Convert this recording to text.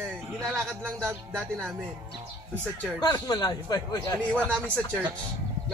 Nilalakad lang dati namin doon sa church. Parang malayo pa yun. Iniiwan namin sa church.